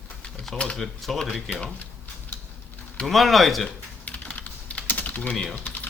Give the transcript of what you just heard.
적어 드릴게요. Normalize 부분이에요.